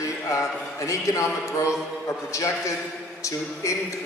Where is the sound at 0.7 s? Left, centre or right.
Left.